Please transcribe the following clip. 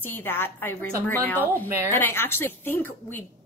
See that. I remember it now. Old, Mare. And I actually think we